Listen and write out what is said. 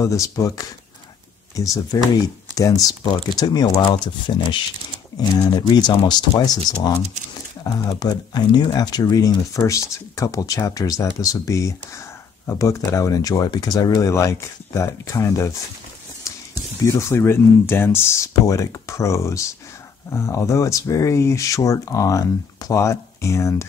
This book is a very dense book. It took me a while to finish, and it reads almost twice as long. But I knew after reading the first couple chapters that this would be a book that I would enjoy because I really like that kind of beautifully written, dense, poetic prose. Although it's very short on plot and